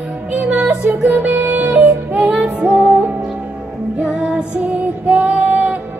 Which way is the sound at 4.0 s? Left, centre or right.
Centre.